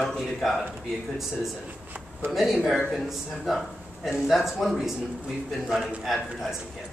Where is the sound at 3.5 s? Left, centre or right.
Centre.